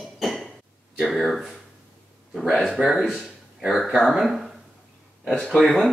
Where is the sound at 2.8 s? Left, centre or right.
Centre.